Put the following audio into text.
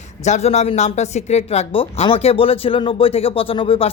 যার জন্য আমি নামটা সিক্রেট রাখবো। আমাকে বলেছিল 90 থেকে 95%